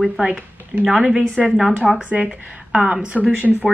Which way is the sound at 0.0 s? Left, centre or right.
Right.